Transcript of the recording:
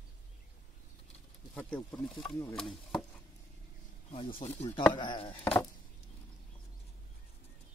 फट्टे ऊपर नीचे तो नहीं हो गए? नहीं, हाँ ये सॉरी उल्टा लगाया है।